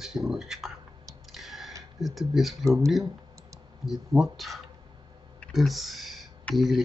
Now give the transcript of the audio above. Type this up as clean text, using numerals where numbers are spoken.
Немножечко. Это без проблем. Edit mode S, Y.